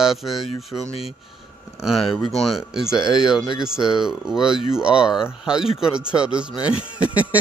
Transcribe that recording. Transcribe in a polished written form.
Laughing, you feel me? All right, we going. He said, "Hey, yo, nigga said, well, you are. How you gonna tell this man?"